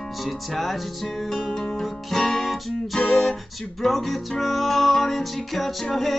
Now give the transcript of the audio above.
She tied you to a kitchen chair. She broke your throne and she cut your hair.